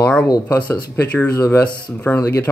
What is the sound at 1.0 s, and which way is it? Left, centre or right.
Speech, left.